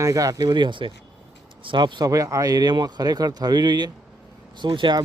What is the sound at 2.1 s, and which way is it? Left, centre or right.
Speech, right.